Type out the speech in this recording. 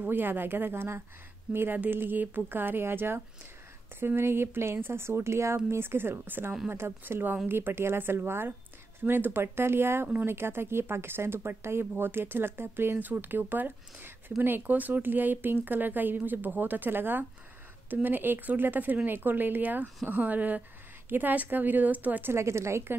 वो याद आ गया था गाना, मेरा दिल ये पुकारे आजा। तो फिर मैंने ये प्लेन सा सूट लिया, मैं इसके मतलब सिलवाऊंगी पटियाला सलवार। फिर मैंने दुपट्टा लिया, उन्होंने कहा था कि ये पाकिस्तानी दुपट्टा, ये बहुत ही अच्छा लगता है प्लेन सूट के ऊपर। फिर मैंने एक और सूट लिया, ये पिंक कलर का, ये भी मुझे बहुत अच्छा लगा। तो मैंने एक सूट लिया था, फिर मैंने एक और ले लिया। और ये था आज का वीडियो दोस्तों, अच्छा लगे तो लाइक करना।